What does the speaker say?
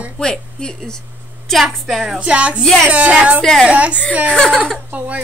Wait, he is Jack Sparrow. Jack Yes, Jack Sparrow. Jack Sparrow. Oh my